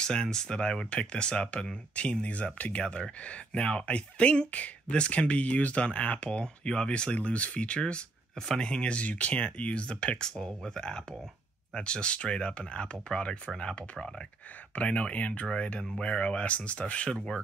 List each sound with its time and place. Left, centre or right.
0.0 s speech: centre
8.8 s speech: left
14.8 s speech: left